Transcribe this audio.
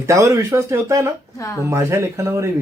त्यावर विश्वास ठेवताय ना, मग माझ्या लेखनावरही.